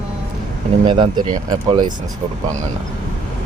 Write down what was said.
இனிமேல் தான் தெரியும் எப்போ லைசன்ஸ் கொடுப்பாங்கன்னு.